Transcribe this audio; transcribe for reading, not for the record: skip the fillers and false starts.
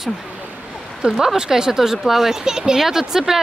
Тут бабушка еще тоже плавает. Я тут цепляю.